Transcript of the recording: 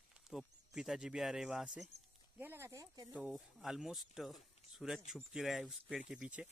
तो पिताजी भी आ रहे वहाँ से। तो ऑलमोस्ट सूरज छुप गया है उस पेड़ के पीछे।